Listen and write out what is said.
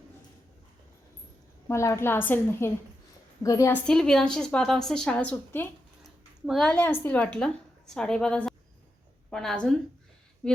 मला वाटलं असेल हे घरी असतील, विरांशीच 12 वाजता शाळा सुटते, मग आले असतील वाटलं. 12:30, पण अजून.